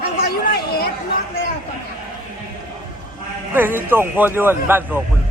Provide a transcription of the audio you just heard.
ทางคอยอยู่ร้อยเอ็ดนอกแล้วตอนนี้ เคยที่ตรงโพดอยวนบ้านโศกคุณ